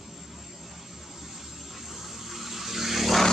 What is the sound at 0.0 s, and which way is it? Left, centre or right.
Vehicle, centre.